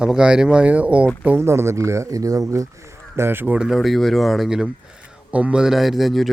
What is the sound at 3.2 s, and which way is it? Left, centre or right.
Speech, right.